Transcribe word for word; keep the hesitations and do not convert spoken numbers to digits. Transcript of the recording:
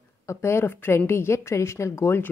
A pair of trendy yet traditional gold.